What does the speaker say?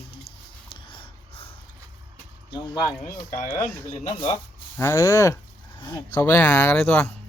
ยังว่างอยู่ มีโอกาสแล้วสิไปเล่นนำดอก เออ เข้าไปหากันเลยตัว